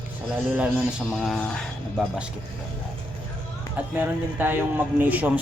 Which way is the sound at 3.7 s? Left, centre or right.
Centre.